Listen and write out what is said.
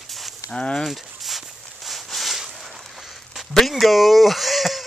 And bingo!